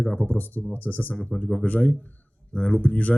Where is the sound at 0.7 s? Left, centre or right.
Left.